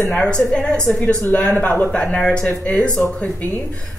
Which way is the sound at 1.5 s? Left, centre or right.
Left.